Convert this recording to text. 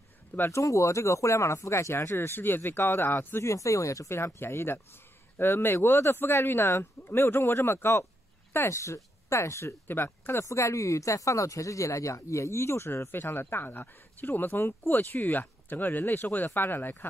对吧？中国这个互联网的覆盖显然是世界最高的啊，资讯费用也是非常便宜的。美国的覆盖率呢没有中国这么高，但是，对吧？它的覆盖率再放到全世界来讲，也依旧是非常的大的啊。其实我们从过去啊，整个人类社会的发展来看。